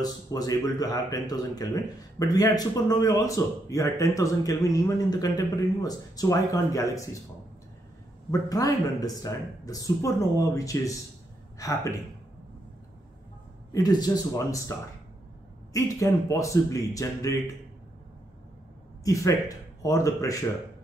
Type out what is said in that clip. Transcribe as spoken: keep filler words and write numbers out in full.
Was able to have ten thousand Kelvin, but we had supernovae also. You had ten thousand Kelvin even in the contemporary universe. So why can't galaxies form? But try and understand the supernova which is happening. It is just one star. It can possibly generate effect or the pressure.